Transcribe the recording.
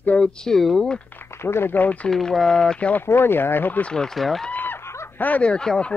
We're going to go to California. I hope this works now. Hi there, California.